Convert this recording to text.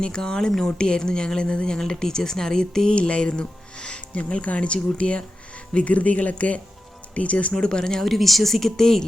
ക്കാളും നോട്ടിയായിരുന്നു ഞങ്ങളെന്നത് ഞങ്ങളുടെ ടീച്ചേഴ്സിന് അറിയത്തേയില്ലായിരുന്നു. ഞങ്ങൾ കാണിച്ചു കൂട്ടിയ വികൃതികളൊക്കെ ടീച്ചേഴ്സിനോട് പറഞ്ഞാൽ അവർ വിശ്വസിക്കത്തേയില്ല.